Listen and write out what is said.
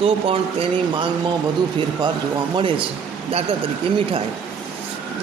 તો પણ તેની માંગમાં વધુ ફેરફાર જોવા મળે છે. દાખલા તરીકે મીઠાઈ.